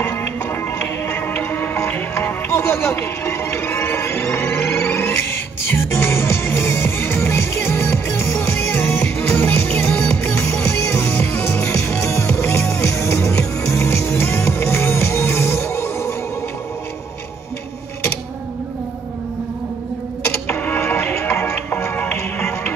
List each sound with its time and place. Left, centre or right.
1.0 s music: left
11.6 s music: left
20.4 s music: left
20.8 s music: left
21.6 s music: left
22.1 s music: left